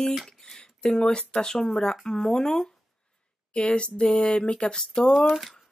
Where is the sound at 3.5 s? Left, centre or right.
Left.